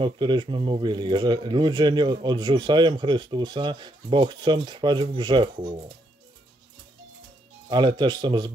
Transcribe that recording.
O którymśmy mówili, że ludzie nie odrzucają Chrystusa, bo chcą trwać w grzechu, ale też są.